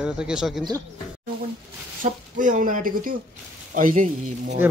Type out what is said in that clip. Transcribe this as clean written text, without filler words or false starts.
त के सकिन्थ्यो? सबै आउन आँटेको थियो अहिले।